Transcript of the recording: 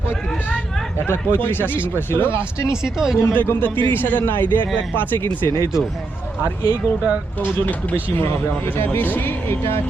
35। 1,35,000 asking price ছিল। লাস্টে নিছি তো, এই জন্য কমতে কমতে 30,000 নাই দিয়ে 1,05,000 কিনছেন, এই তো। হ্যাঁ। আর এই গরুটার তো ওজন একটু বেশি মনে হবে আমার কাছে এটা মনে হচ্ছে। বেশি, এটা।